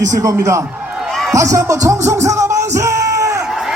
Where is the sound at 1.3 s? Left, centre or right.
Right.